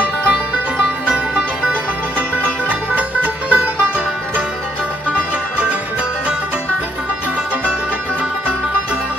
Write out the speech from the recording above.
(no speech)